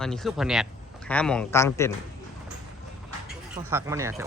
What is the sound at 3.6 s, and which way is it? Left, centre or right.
Speech, centre.